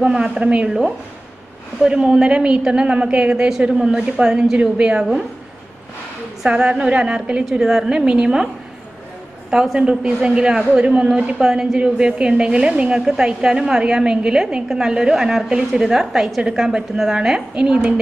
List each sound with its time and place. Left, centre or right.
0.0 s a woman's voice: centre
0.7 s a woman's voice: centre
6.4 s a woman's voice: centre
7.6 s a woman's voice: centre
9.5 s a woman's voice: centre